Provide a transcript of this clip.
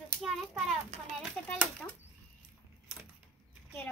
Instrucciones para poner este palito. Que lo